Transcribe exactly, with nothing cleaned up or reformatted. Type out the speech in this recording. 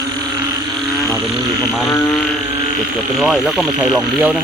น่าจะมีอยู่ประมาณ เกือบเกือบเป็นร้อยแล้วก็ไม่ใช่ร่องเดียวนะ